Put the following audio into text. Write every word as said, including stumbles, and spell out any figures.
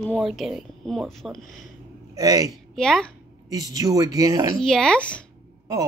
More getting more fun. Hey. Yeah? It's you again. Yes? Oh.